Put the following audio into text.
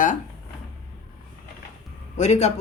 1 cup.